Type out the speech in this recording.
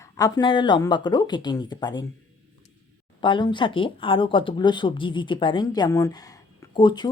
আপনারা লম্বা করেও কেটে নিতে পারেন। পালং শাকে আরও কতগুলো সবজি দিতে পারেন, যেমন কচু।